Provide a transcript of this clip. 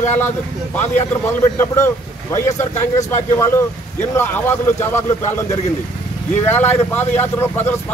వేళ పాదయాత్ర మొదలుపెట్టినప్పుడు వైఎస్ఆర్ కాంగ్రెస్ పార్టీ వాళ్ళు ఎన్నో అవాకులు చవాకులు పేలడం జరిగింది. ఈ వేళ ఆయన పాదయాత్రలో ప్రజలు